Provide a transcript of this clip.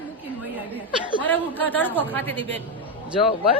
અરે હું તડકો ખાતી હતી બેન. જો બસ.